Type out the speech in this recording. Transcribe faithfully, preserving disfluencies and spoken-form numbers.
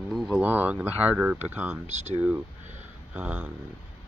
Move along, the harder it becomes to um,